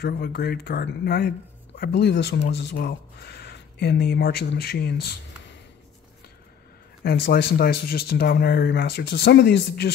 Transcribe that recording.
Drove a Grave Garden. I believe this one was as well in the March of the Machines. And Slice and Dice was just in Dominaria Remastered. So some of these just